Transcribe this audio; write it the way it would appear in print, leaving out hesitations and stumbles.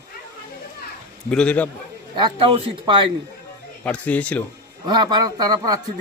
বিরোধীরা একটাও সিট পায়নি। প্রার্থী দিয়েছিল? হ্যাঁ, তারা প্রার্থী।